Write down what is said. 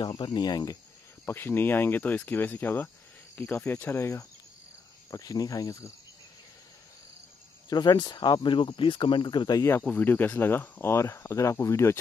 यहाँ पर नहीं आएंगे, पक्षी नहीं आएंगे, तो इसकी वजह से क्या होगा कि काफ़ी अच्छा रहेगा, पक्षी नहीं खाएंगे इसको। चलो फ्रेंड्स, आप मेरे को प्लीज़ कमेंट करके बताइए आपको वीडियो कैसा लगा, और अगर आपको वीडियो अच्छा